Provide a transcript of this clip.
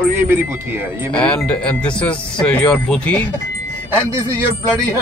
और ये मेरी बूथी है, ये मेरी And this is your boothi. And this is your bloody.